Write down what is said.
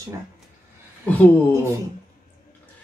Né? Enfim.